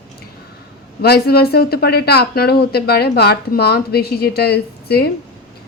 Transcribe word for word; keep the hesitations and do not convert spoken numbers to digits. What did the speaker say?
Vice versa হতে পারে, এটা আপনারও হতে পারে। বার্থ মান্থ বেশি যেটা এসছে।